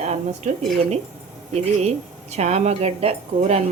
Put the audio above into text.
Almost. ఇదిగోండి, ఇది చామగడ్డ కూర.